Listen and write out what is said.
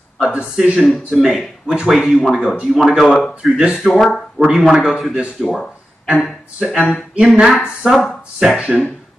A decision to make. Which way do you want to go? Do you want to go through this door, or do you want to go through this door? And in that subsection,